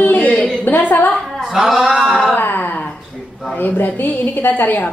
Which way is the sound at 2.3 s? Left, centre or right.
Left.